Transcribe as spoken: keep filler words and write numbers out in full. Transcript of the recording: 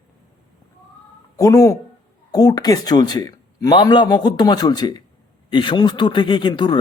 কোনো court case চলছে, মামলা মকদ্দমা চলছে, এই সমস্ত থেকেই কিন্তু।